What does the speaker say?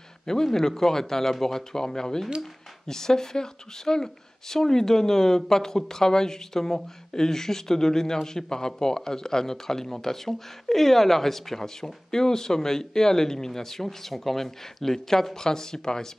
Mais oui, mais le corps est un laboratoire merveilleux. Il sait faire tout seul. Si on lui donne pas trop de travail justement et juste de l'énergie par rapport à notre alimentation et à la respiration et au sommeil et à l'élimination, qui sont quand même les quatre principes à respecter.